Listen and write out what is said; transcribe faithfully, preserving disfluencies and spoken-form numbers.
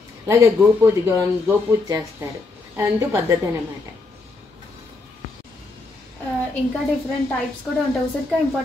అలాగే గోపూజ గోపూజ చేస్తారు. అదంతా పద్ధతి అన్నమాట. ఇంకా డిఫరెంట్ టైప్స్ కూడా ఉంటాయి. ఉసిరికాయ ఇంపార్టెంట్.